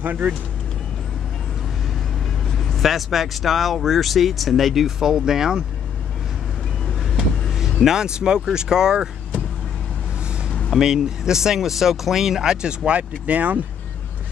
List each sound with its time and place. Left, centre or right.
0.0 s speech: right
2.5 s speech: centre
4.8 s speech: centre
7.8 s speech: centre
10.8 s speech: centre
12.6 s speech: right